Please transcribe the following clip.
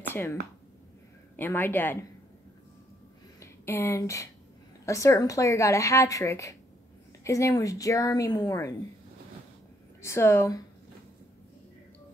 Tim and my dad. And a certain player got a hat trick. His name was Jeremy Morin. So,